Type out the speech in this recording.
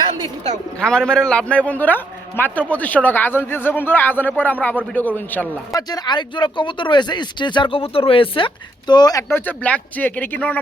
খামারে মেরে লাভ নাই বন্ধুরা, মাত্র 2500 টাকা। আজান দিয়েছে বন্ধুরা, আজানের পরে আমরা আবার ভিডিও করবো ইনশাল্লাহ। পাচ্ছেন আরেক জোড়া কবুতর রয়েছে, স্ট্রেচার কবুতর রয়েছে। তো একটা হচ্ছে ব্ল্যাক চেক, এটা কি নর?